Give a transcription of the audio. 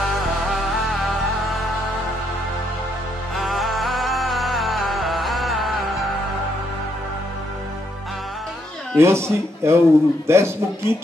Esse é o 15º.